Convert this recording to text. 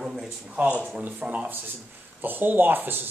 Roommates from college were in the front office. I said, the whole office is